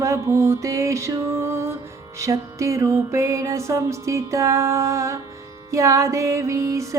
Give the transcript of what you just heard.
ಸರ್ವಭೂತೇಷು ಶಕ್ತಿರೂಪೇಣ ಸಂಸ್ಥಿತಾ. ಯಾ ದೇವಿ.